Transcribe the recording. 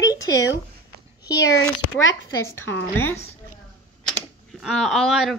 32. Here's Breakfast Thomas. All out of